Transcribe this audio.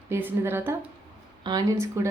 వేసిన తర్వాత ఆనియన్స్ కూడా.